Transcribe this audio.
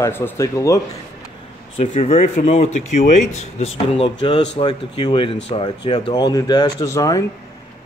So let's take a look. So if you're very familiar with the Q8, this is going to look just like the Q8 inside. So you have the all-new dash design.